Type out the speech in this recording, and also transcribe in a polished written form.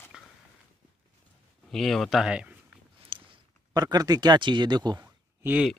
ये होता है प्रकृति क्या चीज़ है। देखो ये।